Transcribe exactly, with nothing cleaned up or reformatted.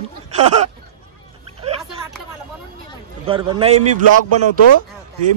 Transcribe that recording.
असं वाटलं मला, म्हणून मी म्हणलं. बरोबर. नाही, मी ब्लॉग बनवतो हे.